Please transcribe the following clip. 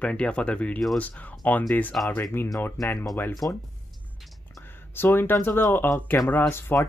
Plenty of other videos on this Redmi Note 9 mobile phone. So in terms of the cameras,